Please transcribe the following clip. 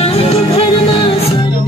घरमा।